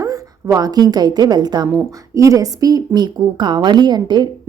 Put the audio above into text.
వాకింగ్కి అయితే వెళ్తాము. ఈ రెసిపీ మీకు కావాలి అంటే.